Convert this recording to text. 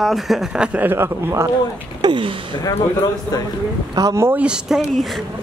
Aan de Roma. De Herman Broodsteeg. Oh, mooie steeg.